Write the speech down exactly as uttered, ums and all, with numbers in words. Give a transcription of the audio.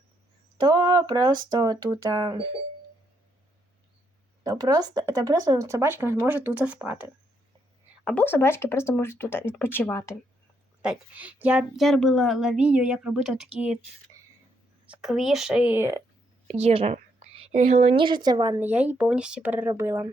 То просто тут. А, То просто, то просто собачка зможе тут спати. Або собачки просто можуть тут відпочивати. Так, я, я робила відео, як робити такі сквіші їжі. І найголовніше — це ванна, я її повністю переробила.